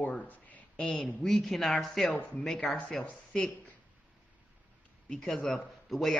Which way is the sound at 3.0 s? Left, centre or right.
Left.